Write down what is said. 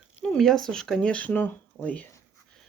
Ну, м'ясо ж, звісно, ой.